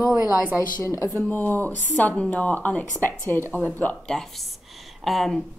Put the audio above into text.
Memorialisation of the more sudden or unexpected or abrupt deaths.